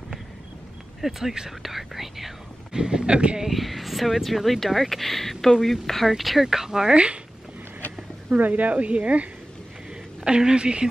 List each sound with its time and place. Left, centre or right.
1.0 s speech: centre
2.7 s a woman's voice: centre
3.4 s speech: centre
8.4 s a woman's voice: right
10.2 s a woman's voice: right